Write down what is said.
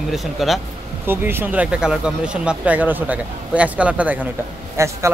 Combination করা, খুবই সুন্দর একটা কালার কম্বিনেশন, মাত্র 1100 টাকা। ওই অ্যাশ কালারটা দেখানো, এটা অ্যাশ কালার।